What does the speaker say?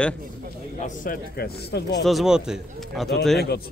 A setkę, 100 zł. 100 zł. A tutaj?